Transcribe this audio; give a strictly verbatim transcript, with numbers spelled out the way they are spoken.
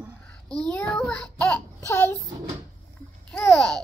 You, it tastes good.